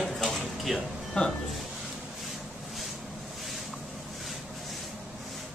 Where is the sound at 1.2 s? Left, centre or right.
Left.